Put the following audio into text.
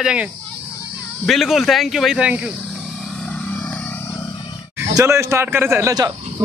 जाएंगे बिल्कुल। Thank you भाई, thank you. चलो स्टार्ट करें।